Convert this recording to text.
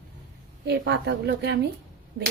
এই পাতাগুলোকে আমি।